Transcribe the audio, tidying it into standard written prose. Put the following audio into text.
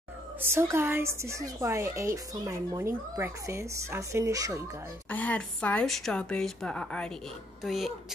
So guys, this is what I ate for my morning breakfast. I'm finna show you guys. I had 5 strawberries, but I already ate 3.